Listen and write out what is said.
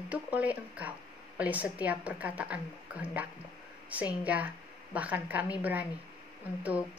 Oleh Engkau, oleh setiap perkataan-Mu, kehendak-Mu, sehingga bahkan kami berani untuk